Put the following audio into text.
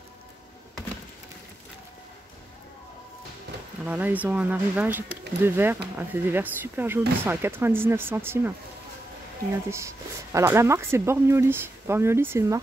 Alors là, ils ont un arrivage de verre. Ah, c'est des verres super jolis, ils sont à 99 centimes. Regardez. Alors la marque, c'est Bormioli. Bormioli, c'est une marque